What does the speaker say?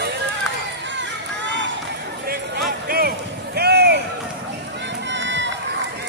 Go! Go!